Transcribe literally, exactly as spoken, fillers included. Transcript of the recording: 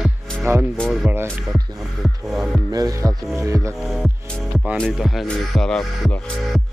Garden बहुत बड़ा है, बट यहाँ पे थोड़ा मेरे ख्याल से मुझे ये लगता है पानी तो है नहीं, सारा खुला।